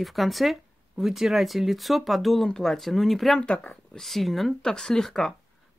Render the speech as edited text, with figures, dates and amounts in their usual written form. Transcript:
И в конце вытирайте лицо подолом платья. Ну, не прям так сильно, ну так слегка.